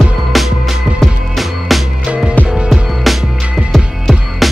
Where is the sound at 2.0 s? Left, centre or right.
Right.